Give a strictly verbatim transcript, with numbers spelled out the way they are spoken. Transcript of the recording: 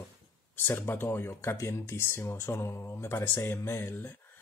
Serbatoio capientissimo, sono mi pare sei millilitri.